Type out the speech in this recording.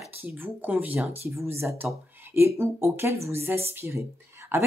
Qui vous convient, qui vous attend et ou auquel vous aspirez.